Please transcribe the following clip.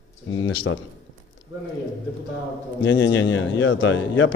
Не штатний. Ви не є депутатом. Ні. Я